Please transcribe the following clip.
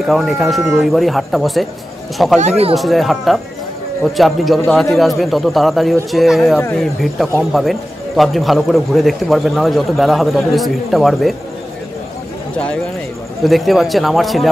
কারণ এখানে শুধু রবিবারই হাটটা বসে, তো সকাল থেকেই বসে যায় হাটটা। হচ্ছে আপনি যত তাড়াতাড়ি আসবেন তত তাড়াতাড়ি হচ্ছে আপনি ভিড়টা কম পাবেন, তো আপনি ভালো করে ঘুরে দেখতে পারবেন, নাহলে যত বেলা হবে তত বেশি ভিড়টা বাড়বে। জায়গা নেই। তো দেখতে পাচ্ছেন আমার ছেলে।